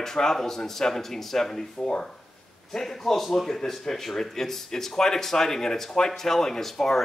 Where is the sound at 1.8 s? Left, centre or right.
Left.